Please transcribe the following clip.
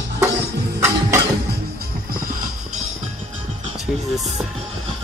Jesus.